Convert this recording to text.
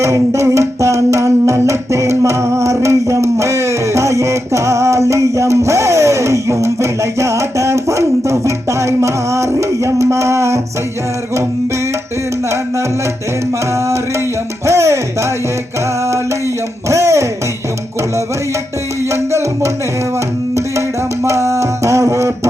வேண்டைத்தான் நான் அழைத்தேன் மாரியம்மா, தாயே காளியம்மா, நீயும் விளையாட வந்து விட்டாய் மாரியம்மா. செய்யர் கும்பிட்டு நான் அழைத்தேன் மாரியம்மா, தாயே காளியம்மா, நீயும் குலவையிட்டு எங்கள் முன்னே வந்திடம்மா. தாயே.